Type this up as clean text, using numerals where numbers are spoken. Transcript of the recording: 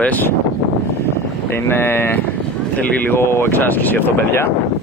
Θέλει λίγο εξάσκηση αυτό, παιδιά.